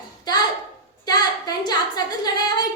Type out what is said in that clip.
त्या त्या त्यांच्या आपसातच लढाया व्हायच्या.